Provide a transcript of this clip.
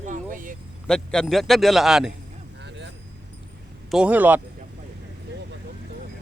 ได้กันเดือนจักเดือนละอานี่ โตให้หลอด